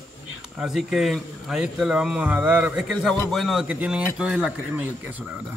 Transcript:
Así que a este le vamos a dar. Es que el sabor bueno que tienen esto es la crema y el queso, la verdad.